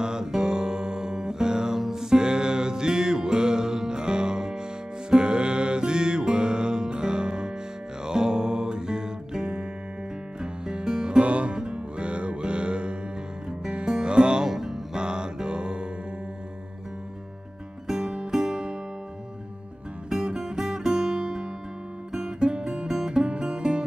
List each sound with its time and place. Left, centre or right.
0.0 s music: centre
17.8 s music: centre
20.1 s music: centre